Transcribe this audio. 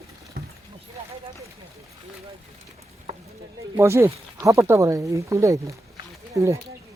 मावशी, हा पट्टा बरा आहे. इकडे, इकडे, इकडे.